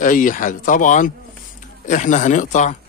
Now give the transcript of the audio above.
اي حاجة. طبعا إحنا هنقطع.